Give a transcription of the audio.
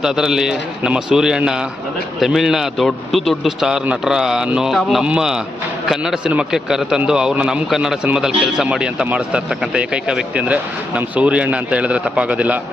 ಅದರಲ್ಲಿ ನಮ್ಮ ಸೂರ್ಯಣ್ಣ ತಮಿಳಿನ ದೊಡ್ಡ ದೊಡ್ಡ ಸ್ಟಾರ್ ನಟರನ್ನು ನಮ್ಮ ಕನ್ನಡ ಸಿನಿಮಾಕ್ಕೆ ಕರೆತಂದು ಅವ್ರನ್ನ ನಮ್ಮ ಕನ್ನಡ ಸಿನಿಮಾದಲ್ಲಿ ಕೆಲಸ ಮಾಡಿ ಅಂತ ಮಾಡಿಸ್ತಾ ಇರ್ತಕ್ಕಂಥ ಏಕೈಕ ವ್ಯಕ್ತಿ ಅಂದರೆ ನಮ್ಮ ಸೂರ್ಯಣ್ಣ ಅಂತ ಹೇಳಿದ್ರೆ ತಪ್ಪಾಗೋದಿಲ್ಲ.